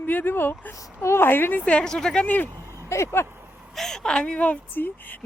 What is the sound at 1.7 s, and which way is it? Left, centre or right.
Speech, centre.